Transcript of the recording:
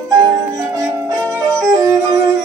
(no speech)